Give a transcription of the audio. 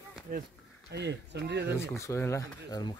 Eso. Ahí, sonríe, Daniel. Eso es Consuela.